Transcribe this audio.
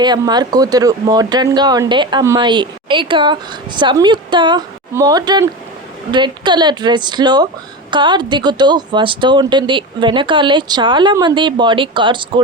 Ammar కూతురు, మోడ్రన్గా ఉండే అమ్మాయి. ఇక సంయుక్త modern red colour డ్రెస్లో కార్ దిగుతూ వస్తూ ఉంటుంది. వెనకాలే చాలా మంది బాడీ కార్డ్స్ కూడా.